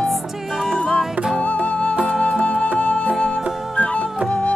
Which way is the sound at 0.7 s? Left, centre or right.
Centre.